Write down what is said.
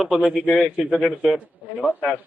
Pag nagkikita.